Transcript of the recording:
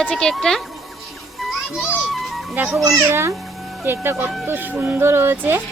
আছে কেকটা দেখো বন্ধুরা, কেকটা কত সুন্দর হয়েছে।